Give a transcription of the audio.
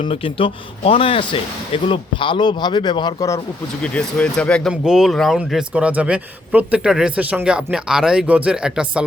জন্য কিন্তু অনায়াসে এগুলো ভালোভাবে ব্যবহার করার উপযোগী ড্রেস হয়ে যাবে। একদম গোল রাউন্ড ড্রেস করা যাবে। প্রত্যেকটা ড্রেসের সঙ্গে আপনি 2.5 গজের একটা।